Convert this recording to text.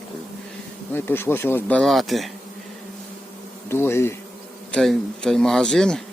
Ну і прийшлося розбирати другий цей магазин.